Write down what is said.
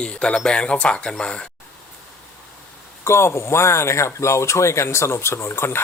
แต่ละแบรนด์เขาฝากกันมา ก็ผมว่านะครับเราช่วยกันสนับสนุนคนไทย